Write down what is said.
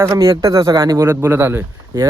असं मी एकटाच असं गाणी बोलत बोलत आलोय. हे.